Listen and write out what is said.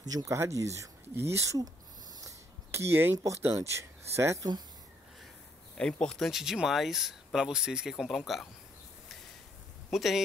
De um carro a diesel. Isso que é importante, certo? É importante demais para vocês que querem comprar um carro. Muita gente